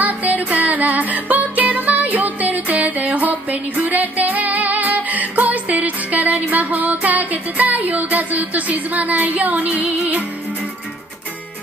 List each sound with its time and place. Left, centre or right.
0.0 s music: right